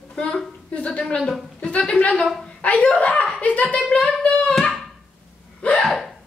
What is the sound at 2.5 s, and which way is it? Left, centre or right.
A woman's voice, left.